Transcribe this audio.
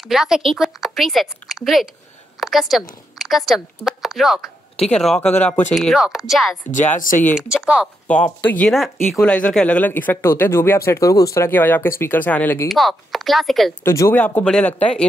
Graphic equal presets grid custom custom rock. ठीक है, rock अगर आपको चाहिए, rock, jazz, jazz चाहिए, पॉप, पॉप। तो ये ना इक्वलाइजर के अलग अलग इफेक्ट होते हैं, जो भी आप सेट करोगे उस तरह की आवाज आपके स्पीकर से आने लगेगी। Pop, classical. तो जो भी आपको बढ़िया लगता है।